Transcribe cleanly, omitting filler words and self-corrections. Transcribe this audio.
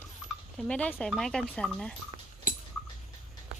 แต่ไม่ได้ใส่ไม้กันสั่นนะ